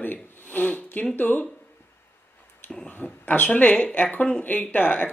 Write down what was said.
কিন্তু আসলে এখন এইটা।